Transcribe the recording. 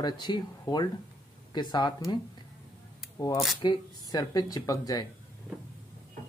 अच्छी होल्ड के साथ में वो आपके सर पे चिपक जाए।